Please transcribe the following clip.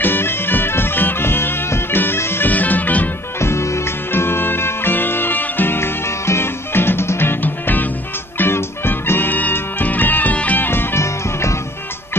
(no speech)